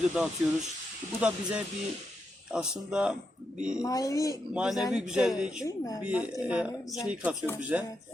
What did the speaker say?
Dağıtıyoruz. Bu da bize bir aslında bir manevi güzellik, değil mi? Bir Maddi manevi güzellik şey katıyor bize. Evet.